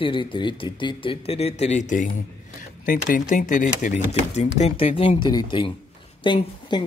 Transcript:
Ting, ting, ting, ting, ting, ting, ting, ting, ting, ting, ting, ting.